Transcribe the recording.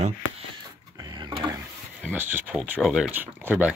And it must just pulled through. Oh, there it's clear back.